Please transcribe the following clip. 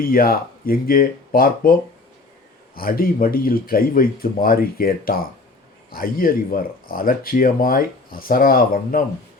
யா எங்கே பார்ப்போம்? அடிமடியில் கை வைத்து மாறி கேட்டான். ஐயரிவர் அலட்சியமாய் அசரா வண்ணம்.